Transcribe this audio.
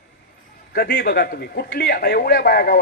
कधी बघा तुम्ही कुठली, आता एवढ्या बाया गावात.